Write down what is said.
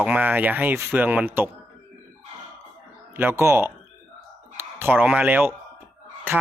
อกมาอย่าให้เฟืองมันตก แล้วก็ ถอดออกมาแล้ว